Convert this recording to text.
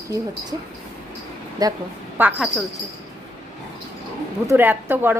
কি হচ্ছে দেখো, পাখা চলছে। ভুতুর এত গরম।